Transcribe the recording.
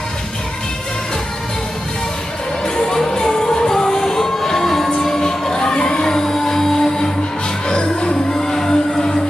강해져 너 때문에 그대로 다 이뤄질 거야.